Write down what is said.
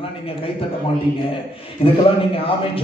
நீங்க கை தட்ட மாட்டீங்க, இதுக்கெல்லாம் நீங்க ஆமென்.